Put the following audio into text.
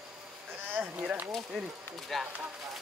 Mira, mira.